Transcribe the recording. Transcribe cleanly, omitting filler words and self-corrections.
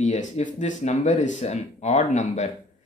If this number is an odd number.